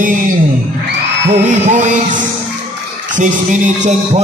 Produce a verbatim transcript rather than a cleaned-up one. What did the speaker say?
Three points. Six minutes and.